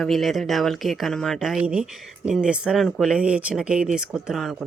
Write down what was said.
వీళ్ళైతే double cake అనమాట. ఇది నేను తెస్తారు అనుకోలేదు, ఏ చిన్న కేక్ తీసుకొస్తారు అనుకున్నాను.